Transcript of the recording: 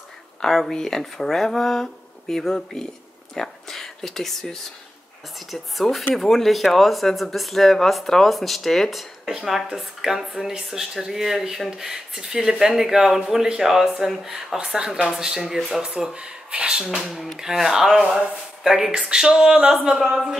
Are we and forever we will be. Ja, richtig süß. Das sieht jetzt so viel wohnlicher aus, wenn so ein bisschen was draußen steht. Ich mag das Ganze nicht so steril. Ich finde, es sieht viel lebendiger und wohnlicher aus, wenn auch Sachen draußen stehen, wie jetzt auch so Flaschen, keine Ahnung was. Dreckiges Geschirr lassen wir draußen.